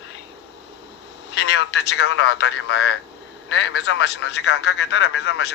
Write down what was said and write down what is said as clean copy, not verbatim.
日によって違うのは当たり前。ね、目覚ましの時間かけたら目覚まし。